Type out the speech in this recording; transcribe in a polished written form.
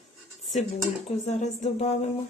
Цибульку зараз додамо.